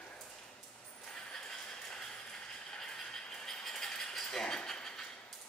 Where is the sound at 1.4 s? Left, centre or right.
Centre.